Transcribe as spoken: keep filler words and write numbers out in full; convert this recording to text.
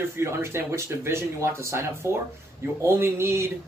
For you to understand which division you want to sign up for. You only need